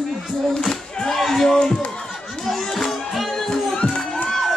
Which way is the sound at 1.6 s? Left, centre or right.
Left.